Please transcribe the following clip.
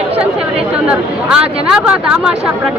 Elections ఎవరైతే ఉన్నారో ఆ జనాభా దామాషా ప్రకారం.